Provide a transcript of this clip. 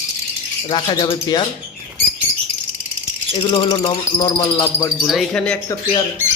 রাখা যাবে পেয়ার। এগুলো হলো নর্মাল লাভবার্ডগুলো। এখানে একটা পেয়ার।